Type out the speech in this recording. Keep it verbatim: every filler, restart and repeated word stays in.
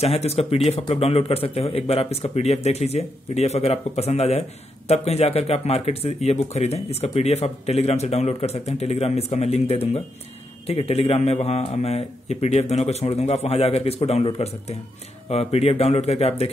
चाहे तो इसका P D F आप लोग डाउनलोड कर सकते हो। एक बार आप इसका P D F देख लीजिए, P D F अगर आपको पसंद आ जाए तब कहीं जाकर के आप मार्केट से ये बुक खरीदें। इसका P D F आप टेलीग्राम से डाउनलोड कर सकते हैं, टेलीग्राम में इसका मैं लिंक दे दूंगा, ठीक है। टेलीग्राम में वहाँ मैं ये P D F दोनों को छोड़ दूंगा, आप वहाँ जाकर के इसको डाउनलोड कर सकते हैं। और P D F download करके आप देखें।